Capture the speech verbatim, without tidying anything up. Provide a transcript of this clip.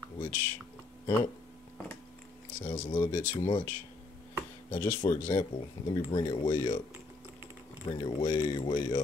Which eh, sounds a little bit too much. Now, just for example, let me bring it way up. Bring it way, way up.